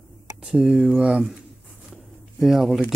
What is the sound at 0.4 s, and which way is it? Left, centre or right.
Speech, centre.